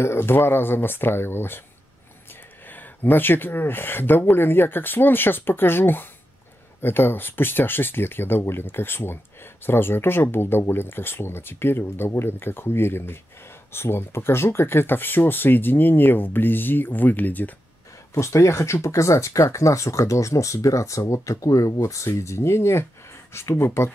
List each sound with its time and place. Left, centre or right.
0.0 s speech: left
2.7 s speech: left
18.1 s speech: left